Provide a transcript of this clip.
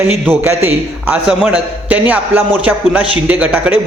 ही धोक्यात येईल, असं म्हणत त्यांनी आपला मोर्चा पुन्हा शिंदे गटाकडे.